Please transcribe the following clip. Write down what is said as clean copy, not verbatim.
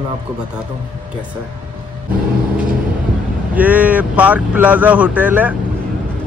मैं आपको बताता हूँ कैसा है। ये park plaza hotel है।